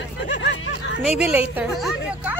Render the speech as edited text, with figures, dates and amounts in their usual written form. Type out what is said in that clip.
Maybe later.